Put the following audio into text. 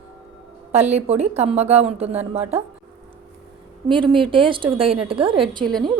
పల్లి పొడి కమ్మగా ఉంటుందన్నమాట. మీరు మీ టేస్ట్కి తగినట్టుగా రెడ్ చిల్లీని.